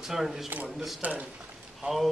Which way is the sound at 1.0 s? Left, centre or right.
Right.